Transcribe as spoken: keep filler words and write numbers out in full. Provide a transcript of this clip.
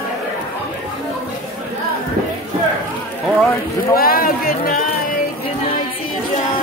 All right. Good night. Wow, good night. Good night. See you, John.